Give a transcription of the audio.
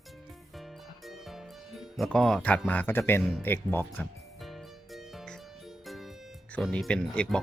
แล้วก็ถัดมาก็จะเป็น Xbox ครับ ส่วนนี้เป็น Xbox.